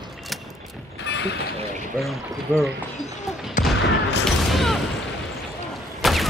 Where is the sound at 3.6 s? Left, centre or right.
Left.